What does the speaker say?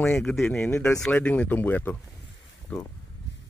Nih gede nih, ini dari sliding nih tumbuh ya tuh. Tuh.